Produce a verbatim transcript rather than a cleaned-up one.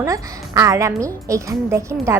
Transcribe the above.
না। আর আমি এখানে দেখেন।